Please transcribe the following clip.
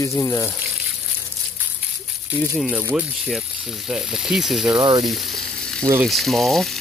Using the wood chips is that the pieces are already really small.